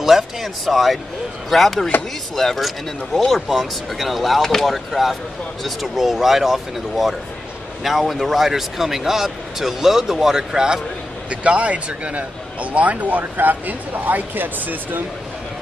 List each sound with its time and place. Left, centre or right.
0.0 s speech: centre
11.2 s a man's voice: right
13.2 s speech: right